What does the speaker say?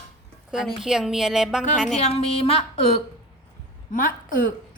เครื่องเคียงมีอะไรบ้าง เครื่อง คะเนี่ย เคียงมีมะอึก มะอึก